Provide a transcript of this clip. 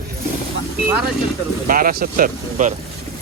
1270 रुपये. 1270. बरं.